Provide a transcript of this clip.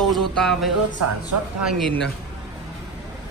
Toyota Vios sản xuất 2000.